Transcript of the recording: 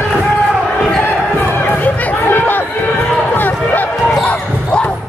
Defense. 12, 12, 12, 12, 12.